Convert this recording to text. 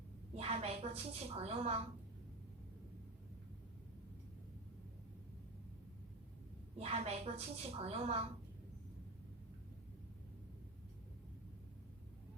你还没个亲戚朋友吗？你还没个亲戚朋友吗？